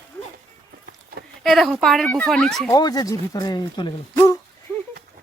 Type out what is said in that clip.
এ দেখো পাহাড়ের গুফা নিচে। ওই যে ভিতরে চলে গেল।